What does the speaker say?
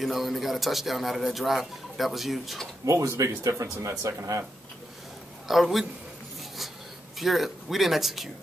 And they got a touchdown out of that drive. That was huge. What was the biggest difference in that second half? We didn't execute.